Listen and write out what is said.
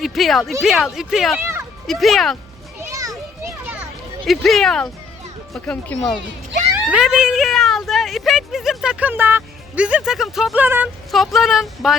İpi al, ipi al, ipi al. İpi al. İpi al. Bakalım kim aldı. Ve Bilge'yi aldı. İpek bizim takımda. Bizim takım toplanın, toplanın.